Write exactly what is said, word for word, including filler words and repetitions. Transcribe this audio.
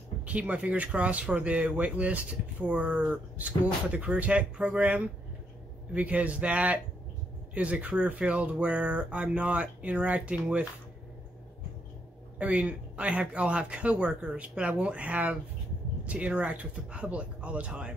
Keep my fingers crossed for the wait list for school for the CareerTech program, because that is a career field where I'm not interacting with, I mean, I have, I'll have coworkers, but I won't have to interact with the public all the time.